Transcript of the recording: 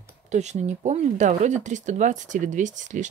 Точно не помню. Да, вроде 320 или 200 с лишним.